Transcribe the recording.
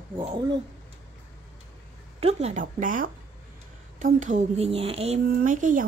Gỗ luôn, rất là độc đáo. Thông thường thì nhà em mấy cái dòng.